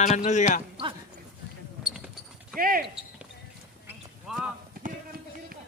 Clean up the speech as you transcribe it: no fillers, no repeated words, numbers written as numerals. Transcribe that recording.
Anan na siya.